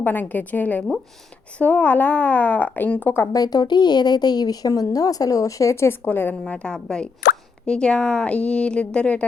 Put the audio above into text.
మనం గెస్ చేయలేము. సో అలా ఇంకొక అబ్బాయితోటి ఏదైతే ఈ విషయం ఉందో అసలు షేర్ చేసుకోలేదన్నమాట ఆ అబ్బాయి. ఇక వీళ్ళిద్దరు.